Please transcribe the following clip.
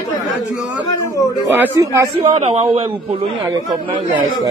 O, a si wan ɔda wan we wɛr polo, a rɛkɔgnayz am.